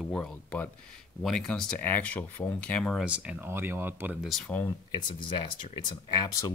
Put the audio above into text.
World. But when it comes to actual phone cameras and audio output in this phone, it's a disaster. It's an absolute